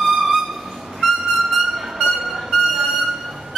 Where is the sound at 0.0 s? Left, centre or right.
Centre.